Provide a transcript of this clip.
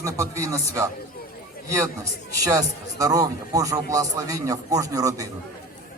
Подвійне свято. Єдність, щастя, здоров'я, Божого благословіння в кожню родину.